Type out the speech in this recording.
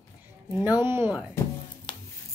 No more.